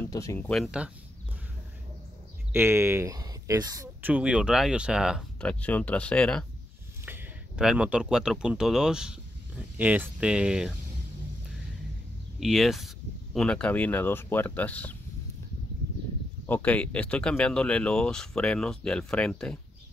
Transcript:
150. Es two wheel drive, o sea, tracción trasera. Trae el motor 4.2, y es una cabina dos puertas. Ok, estoy cambiándole los frenos de al frente.